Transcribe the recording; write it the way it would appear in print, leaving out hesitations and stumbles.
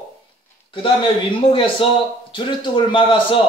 그 다음에 윗목에서 주류뚝을 막아서.